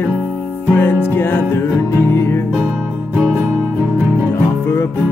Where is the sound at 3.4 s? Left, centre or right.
Right.